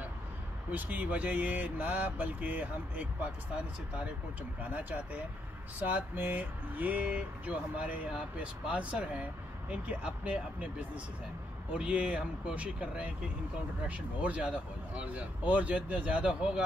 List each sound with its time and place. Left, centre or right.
0.7 s speech: right
4.7 s speech: right
11.7 s speech: centre